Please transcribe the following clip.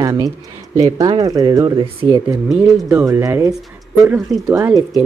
Le paga alrededor de $7,000 por los rituales que